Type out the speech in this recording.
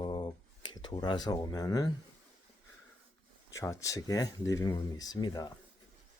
이렇게 돌아서 오면은 좌측에 living room이 있습니다.